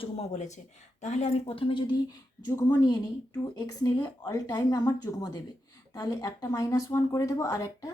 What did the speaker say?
যুগ্ম বলেছে। তাহলে আমি প্রথমে যদি যুগ্ম নিয়ে নিই, 2x নিলে অল টাইম আমার যুগ্ম দেবে। তাহলে একটা -1 করে দেবো আর একটা।